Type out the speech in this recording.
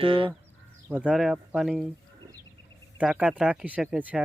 વધારે આપવાની તાકાત રાખી શકે છે.